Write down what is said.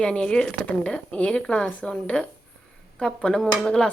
ബിരിയാണി അരി എടുത്തിട്ടുണ്ട്. ഈ ഒരു ഗ്ലാസ് കൊണ്ട് കപ്പ് കൊണ്ട് 3 ഗ്ലാസ്.